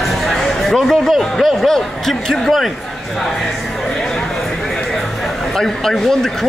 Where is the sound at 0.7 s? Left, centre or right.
Centre.